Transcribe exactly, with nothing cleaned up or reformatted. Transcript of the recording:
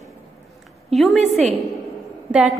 You may say that.